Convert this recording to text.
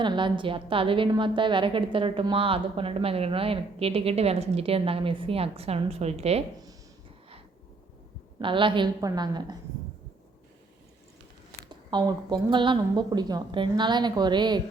நல்லா இருந்துச்சு. அத்தை அது வேணுமா அத்தை, விறகு எடுத்து தரட்டுமா, அது பண்ணட்டுமா, இது பண்ணட்டுமா, எனக்கு கேட்டு கேட்டு வேலை செஞ்சுட்டே இருந்தாங்க மெஸ்ஸியும் அக்ஷனுன்னு சொல்லிட்டு நல்லா ஹெல்ப் பண்ணாங்க. அவங்களுக்கு பொங்கல்லாம் ரொம்ப பிடிக்கும். 2 நாளாக எனக்கு ஒரே.